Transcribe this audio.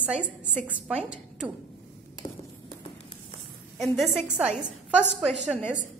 Exercise 6.2. In this exercise, first question is,